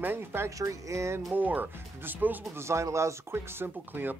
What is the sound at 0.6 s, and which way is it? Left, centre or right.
Speech, right.